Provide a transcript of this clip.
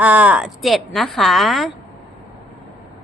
7นะคะ